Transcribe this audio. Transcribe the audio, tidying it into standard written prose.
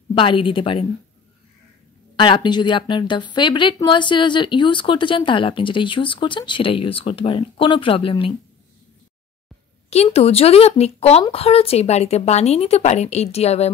বাড়িয়ে দিতে পারেন। আর আপনি যদি আপনার the favourite moisturiser use করতে চান তাহলে আপনি যেটা ইউজ করছেন সেটা ইউজ করতে পারেন, কোনো প্রবলেম নেই। কিন্তু যদি আপনি কম খরচে বাড়িতে বানিয়ে নিতে পারেন এই ডিআইওয়াই।